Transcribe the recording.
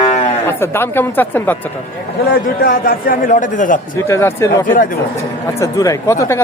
আচ্ছা, দাম কেমন চাচ্ছেন বাচ্চাটার? আসলে দুইটা জার্সি আমি লটে দিতে যাচ্ছি। দুইটা জার্সি লটে জোড়ায় দেবো। আচ্ছা, জোড়াই কত টাকা?